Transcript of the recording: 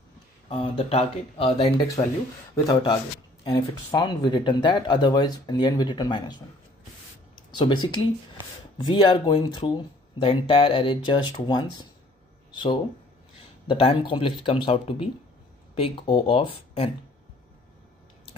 the target, the index value with our target, and if it's found we return that, otherwise in the end we return -1. So basically we are going through the entire array just once, so the time complexity comes out to be big O of n.